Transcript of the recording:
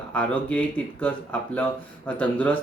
आरोग्यही तितकंच आपलं तंदुरुस्त.